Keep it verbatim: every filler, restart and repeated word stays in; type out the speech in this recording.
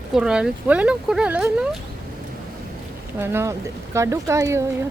Kural. Wala nang kural, ano? Ano, kado kayo.